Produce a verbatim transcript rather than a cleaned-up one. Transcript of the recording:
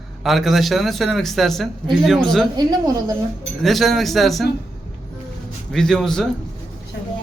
Arkadaşlara ne söylemek istersin? Videomuzu. Elleme oralarını, elleme oralarını. Ne söylemek istersin? Videomuzu.